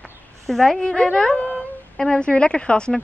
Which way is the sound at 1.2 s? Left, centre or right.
Left.